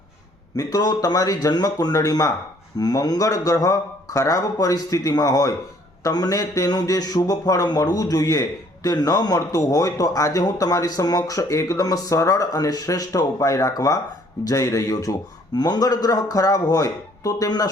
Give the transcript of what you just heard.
મિત્રો, તમારી જન્મ કુંડળીમાં મંગળ ગ્રહ ખરાબ પરિસ્થિતિમાં હોય, તમને તેનું જે શુભ ફળ મળવું જોઈએ તે ન મળતું હોય, તો આજે હું તમારી સમક્ષ એકદમ સરળ અને શ્રેષ્ઠ ઉપાય રાખવા જઈ રહ્યો છું. મંગળ ગ્રહ ખરાબ હોય તો તેમના